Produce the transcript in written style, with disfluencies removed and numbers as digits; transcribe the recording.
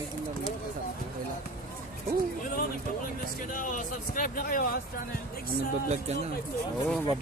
Yun o, nagpa-vlog na siya daw. Subscribe na kayo ha, sa channel. Nagbablog ka na. Oo,